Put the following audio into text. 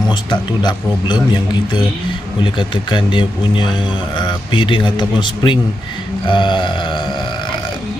Thermostat tu dah problem, yang kita boleh katakan dia punya piring ataupun spring.